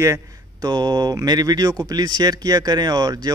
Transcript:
है। तो मेरी वीडियो को प्लीज़ शेयर किया करें और जो।